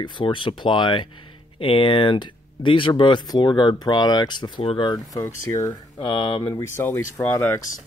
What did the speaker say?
Floor Supply, and these are both FloorGuard products, the FloorGuard folks here, and we sell these products.